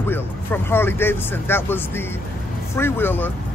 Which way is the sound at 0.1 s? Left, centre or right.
Centre.